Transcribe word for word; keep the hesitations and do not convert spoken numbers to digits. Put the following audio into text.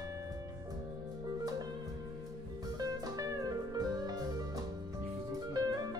Ich versuch's nochmal.